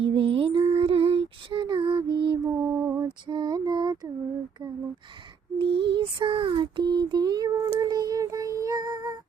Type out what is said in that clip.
నీవే నా రక్షణ విమోచన దుర్గము, నీ సాటి దేవుడు లేడయ్యా.